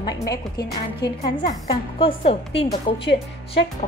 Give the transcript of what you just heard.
Mạnh mẽ của Thiên An khiến khán giả càng có cơ sở tin vào câu chuyện Jack có.